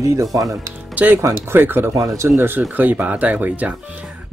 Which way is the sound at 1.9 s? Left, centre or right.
Right.